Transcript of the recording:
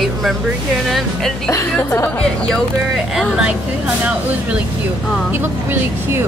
Remember, Kiernan? And he went to go get yogurt and like we hung out. It was really cute. He looked really cute.